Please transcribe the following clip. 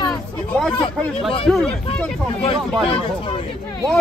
Why to punish the Jews, the Gentiles? Why?